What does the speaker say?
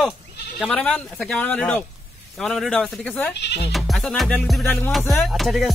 Cameraman, আচ্ছা cameraman ready হও, cameraman ready হও। আচ্ছা ঠিক আছে, আচ্ছা না ডায়লগ দিবি, ডায়লগ মনে আছে? আচ্ছা ঠিক আছে।